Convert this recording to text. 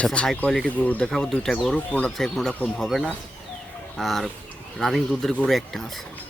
High quality গরু দেখাবো, দুইটা গরু, কোনোটা থেকে কোনোটা কম হবে না। আর রানিং দুধের গরু একটা আছে।